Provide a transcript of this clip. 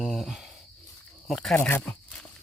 หมดขั้นครับ